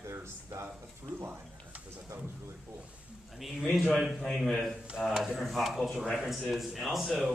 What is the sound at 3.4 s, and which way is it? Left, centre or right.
A man's voice, centre.